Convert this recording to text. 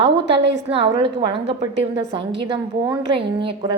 தாவூத் அலைஹிஸ்ஸலாம் அவர்களுக்கு வழங்கப்பட்டிருந்த சங்கீதம் போன்ற இனிய குரல்.